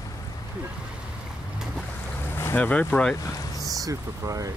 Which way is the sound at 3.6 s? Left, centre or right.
Right.